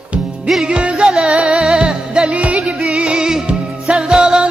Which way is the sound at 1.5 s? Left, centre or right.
Centre.